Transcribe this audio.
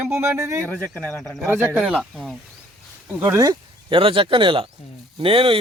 ఏం భూమి అండి ఇది? ఎర్రచెక్క నేల అంటారండి. ఎర్ర చెక్క నేల. ఇంకోటి ఎర్ర చెక్క నేల. నేను.